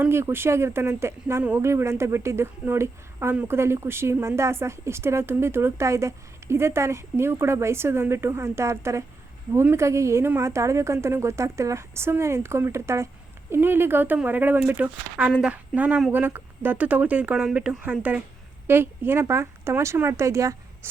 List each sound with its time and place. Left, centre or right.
0.1 s a woman's voice: right
13.5 s speech: right; by 15.5 s centre
15.5 s speech: right
18.7 s a woman's voice: right